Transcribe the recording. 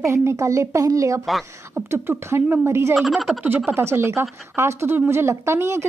पहनने का, ले पहन ले। अब जब तू ठंड में मरी जाएगी ना तब तुझे पता चलेगा। आज तो मुझे लगता नहीं है कि।